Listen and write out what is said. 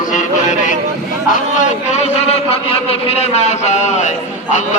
করে নেন। আল্লাহ, কেউ যেন খালি হাতে ফিরে না যায়। আল্লাহ।